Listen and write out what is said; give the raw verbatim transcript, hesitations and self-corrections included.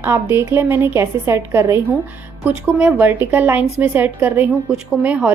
आप देख लें मैंने कैसे सेट कर रही हूँ। कुछ को मैं वर्टिकल लाइंस में सेट कर रही हूँ, कुछ को मैं।